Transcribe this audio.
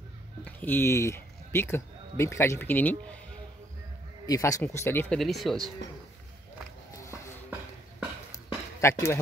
E pica, bem picadinho, pequenininho. E faz com costelinha, fica delicioso. Tá aqui o.